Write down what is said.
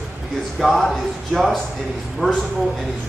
Because God is just and He's merciful and He's